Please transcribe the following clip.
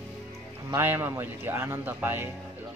मायामा मैले त्यो आनन्द पाएँ।